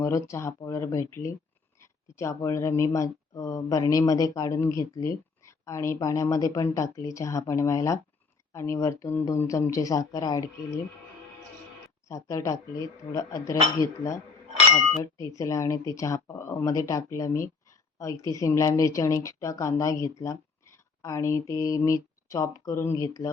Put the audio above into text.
समोरच चहा पावडर भेटली. ती चहा पावडर मी बरणीमध्ये काढून घेतली आणि पाण्यामध्ये पण टाकली चहा बनवायला आणि वरतून 2 चमचे साखर ॲड केली. साखर टाकली, थोडं अद्रक घेतलं, अद्रक ठेचलं आणि ते चहा मध्ये टाकलं मी. इथे सिमला मिरची आणि एक छोटा कांदा घेतला आणि ते मी चॉप करून घेतलं.